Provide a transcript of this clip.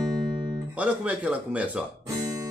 Olha como é que ela começa, ó.